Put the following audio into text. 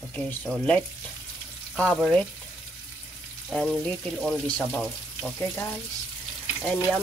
Okay, so let cover it and little only sabaw. Okay guys, and yum.